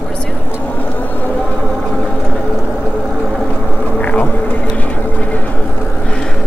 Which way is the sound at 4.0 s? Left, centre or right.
Left.